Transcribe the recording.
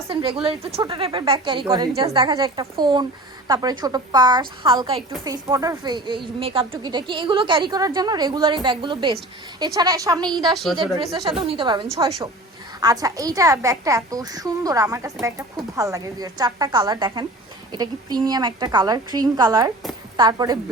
Regular একটু ছোট টাইপের ব্যাগ ক্যারি করেন, জাস্ট দেখা যায় একটা ফোন, তারপরে ছোট পার্স, হালকা একটু ফেস পাউডার, এই মেকআপ টুকিটাকি, এগুলো ক্যারি করার জন্য রেগুলার এই ব্যাগগুলো বেস্ট। এছাড়া সামনে ঈদ আসছে, ঈদের ড্রেসের সাথেও নিতে পারবেন। 600। আচ্ছা, এইটা ব্যাগটা এত সুন্দর, আমার কাছে ব্যাগটা খুব ভালো লাগে। চারটা কালার দেখেন, এটা কি প্রিমিয়াম একটা colour, cream colour, তারপরে।